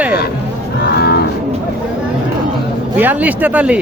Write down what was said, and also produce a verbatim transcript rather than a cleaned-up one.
বিয়াল্লিশ তেতাল্লিশ।